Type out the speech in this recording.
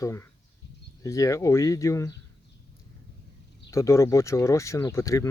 Є оїдіум, то до робочого розчину потрібно.